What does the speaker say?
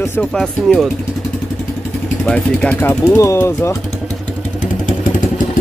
Se eu faço em outro. Vai ficar cabuloso, ó.